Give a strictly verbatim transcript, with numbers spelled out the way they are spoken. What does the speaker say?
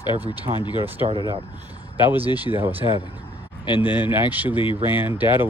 Every time you go to start it up. That was the issue that I was having. And then actually ran data.